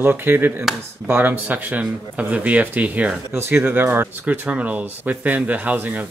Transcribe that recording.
Located in this bottom section of the VFD here. You'll see that there are screw terminals within the housing of